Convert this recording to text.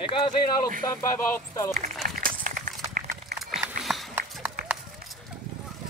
Eiköhän siinä ollut tämän päivän ottelu.